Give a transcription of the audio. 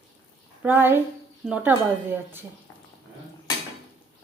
প্রায় 9টা বাজতে যাচ্ছে।